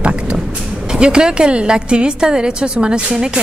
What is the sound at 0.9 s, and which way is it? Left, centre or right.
A woman's voice, centre.